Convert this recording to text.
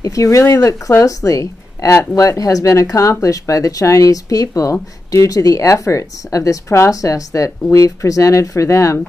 If you really look closely at what has been accomplished by the Chinese people due to the efforts of this process that we've presented for them,